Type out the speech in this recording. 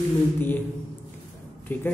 मिलती है, ठीक है।